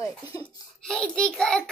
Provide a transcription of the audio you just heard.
Hey, they got.